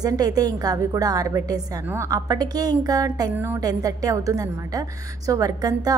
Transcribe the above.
Present అయితే ఇంకా అవి కూడా ఆరబెట్టేసాను. అప్పటికే ఇంకా 10, 10:30 అవుతుందన్నమాట. సో వర్క్ అంతా.